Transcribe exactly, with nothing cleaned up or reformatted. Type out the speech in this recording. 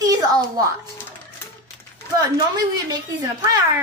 These a lot. But normally we would make these in a pie iron.